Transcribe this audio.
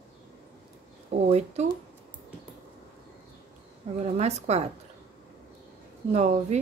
8, agora mais 4, 9.